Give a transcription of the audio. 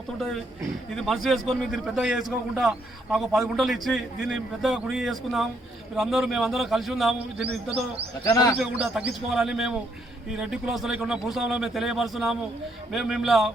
ఉంటుంది. ఇది మనసు చేసుకొని మీరు దీన్ని పెద్దగా చేసుకోకుండా మాకు 10 గుంటలు ఇచ్చి దీన్ని పెద్దగా గుడి చేసుకుందాము. మీరు అందరూ మేమందరం కలిసి ఉందాము. దీన్ని ఇంతతో చేయకుండా తగ్గించుకోవాలని మేము ఈ రెడ్డి కులస్తులు ఇక్కడ ఉన్న భూస్వాములు మేము తెలియపరుస్తున్నాము. మేము మిమ్మల్ని.